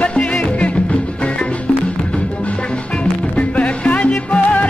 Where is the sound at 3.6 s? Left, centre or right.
Left.